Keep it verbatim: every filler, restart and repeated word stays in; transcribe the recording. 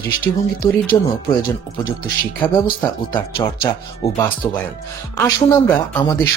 দৃষ্টিভঙ্গি তৈরির জন্য প্রয়োজন উপযুক্ত শিক্ষা ব্যবস্থা ও তার চর্চা ও বাস্তবায়ন। আসুন আমরা আমাদের।